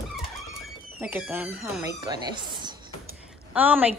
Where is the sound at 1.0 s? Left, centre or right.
Centre.